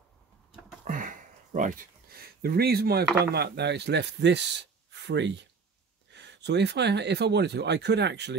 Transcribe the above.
Right. The reason why I've done that now is left this free. So if I wanted to, I could actually